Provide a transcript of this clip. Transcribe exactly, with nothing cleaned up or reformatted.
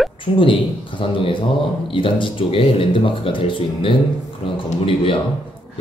충분히 가산동에서 이 단지 쪽에 랜드마크가 될 수 있는 그런 건물이고요.